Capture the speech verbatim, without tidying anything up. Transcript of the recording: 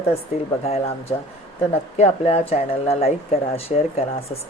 असतील बघायला आमच्या, तर नक्की आपल्या चॅनलला लाईक करा, शेअर करा, सबस्क्राईब.